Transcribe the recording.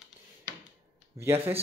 Διαθέσιμη.